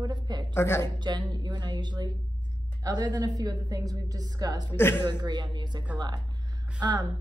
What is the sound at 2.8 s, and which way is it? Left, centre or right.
A woman's voice, right.